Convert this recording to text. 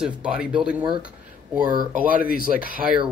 Bodybuilding work or a lot of these like higher